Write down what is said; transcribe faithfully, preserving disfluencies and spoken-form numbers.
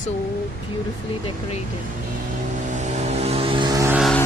So beautifully decorated.